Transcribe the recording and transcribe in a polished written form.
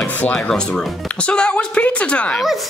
Fly across the room. So that was pizza time. That was